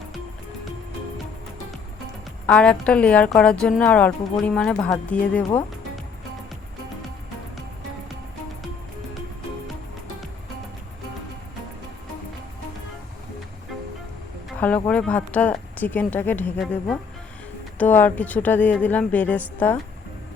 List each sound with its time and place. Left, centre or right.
2.5 s speech: centre
14.8 s speech: centre